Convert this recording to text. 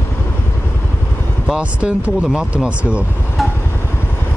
バス停のとこで待ってますけど。